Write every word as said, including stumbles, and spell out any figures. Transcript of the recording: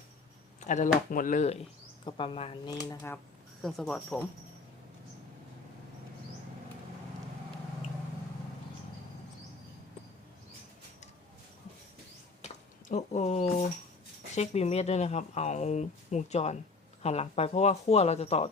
อนาล็อกหมดเลย ก็ประมาณนี้นะครับ เครื่องสปอร์ตผม โอ้โอเช็ค BMS ด้วยนะครับ เอาวงจรหันหลังไปเพราะว่าขั้วเราจะต่อ